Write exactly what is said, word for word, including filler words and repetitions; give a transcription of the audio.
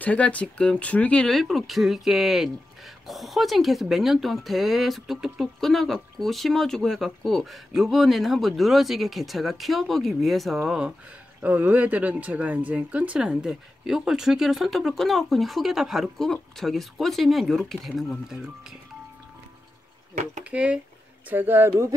제가 지금 줄기를 일부러 길게 커진 계속 몇 년 동안 계속 뚝뚝뚝 끊어갖고 심어주고 해갖고 요번에는 한번 늘어지게 개체가 키워보기 위해서 어, 요 애들은 제가 이제 끊지라는데 요걸 줄기를 손톱으로 끊어갖고 그냥 흙에다 바로 꾸, 저기 꽂으면 요렇게 되는 겁니다. 요렇게 요렇게 제가 루비.